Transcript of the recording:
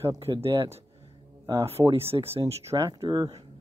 Cub Cadet 46-inch tractor.